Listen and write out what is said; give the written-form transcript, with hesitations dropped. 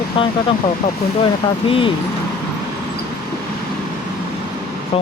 ทุกท่านก็ต้องขอขอบคุณด้วยนะครับที่